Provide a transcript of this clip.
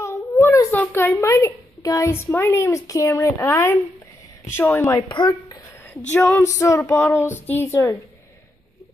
What is up, guys? My name is Cameron, and I'm showing my Perk Jones soda bottles. These are